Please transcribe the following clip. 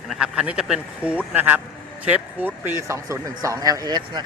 นะครับ คันนี้จะเป็นคูดนะครับเชฟคูดปี 2012 LS นะ